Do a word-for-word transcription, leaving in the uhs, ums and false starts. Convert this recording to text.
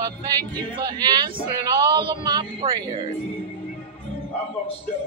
Thank you for answering all of my prayers. I'm gonna step.